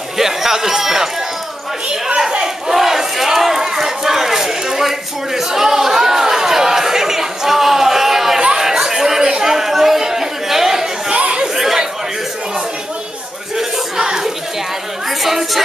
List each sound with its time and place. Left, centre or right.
0.2 s a man's voice: centre
2.4 s battle cry: centre
3.3 s a sound: centre
8.5 s chatter: centre
11.1 s chatter: right
11.4 s chatter: centre
13.9 s chatter: right
15.2 s a sound: centre